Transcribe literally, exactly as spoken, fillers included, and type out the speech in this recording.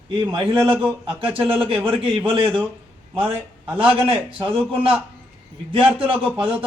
ఈ మహిళలకు, అక్క చెల్లెలకు ఎవరికి ఇవ్వలేదు. మరి అలాగనే చదువుకున్న విద్యార్థులకు పదో.